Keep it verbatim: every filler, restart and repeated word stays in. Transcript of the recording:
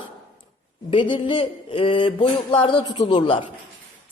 Belirli e, boyutlarda tutulurlar.